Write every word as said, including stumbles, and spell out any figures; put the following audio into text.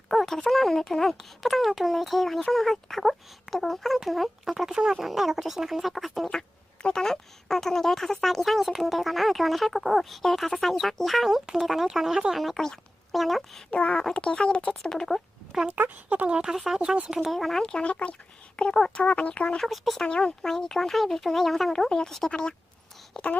제가 선호하는 물품은 포장용품을 제일 많이 선호하고 그리고 화장품은 어, 그렇게 선호하시는데 넣어주시면 감사할 것 같습니다. 일단은 어, 저는 열다섯 살 이상이신 분들과만 교환을 할 거고 열다섯 살 이상, 이하인 분들과는 교환을 하지 않을 거예요. 왜냐면 누가 어떻게 사기를 칠지도 모르고 그러니까 일단 열다섯 살 이상이신 분들과만 교환을 할 거예요. 그리고 저와 만약 교환을 하고 싶으시다면 만약에 교환할 물품을 영상으로 올려주시길 바래요. 일단은.